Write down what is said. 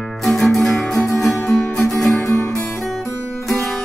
(no speech)